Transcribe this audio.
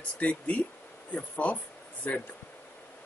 Let's take the f of z.